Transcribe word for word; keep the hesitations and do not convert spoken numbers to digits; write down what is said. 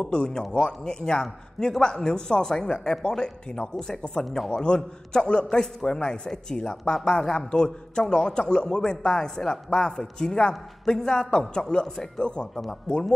Từ nhỏ gọn, nhẹ nhàng. Như các bạn nếu so sánh với AirPods ấy thì nó cũng sẽ có phần nhỏ gọn hơn. Trọng lượng case của em này sẽ chỉ là ba mươi ba gam thôi. Trong đó trọng lượng mỗi bên tai sẽ là ba phẩy chín gam. Tính ra tổng trọng lượng sẽ cỡ khoảng tầm là bốn mươi mốt.